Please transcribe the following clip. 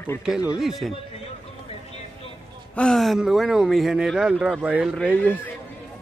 ¿Por qué lo dicen? Ah, bueno, mi general Rafael Reyes.